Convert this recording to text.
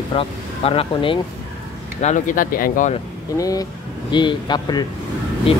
Warna kuning, lalu kita di engkol. Ini di kabel di.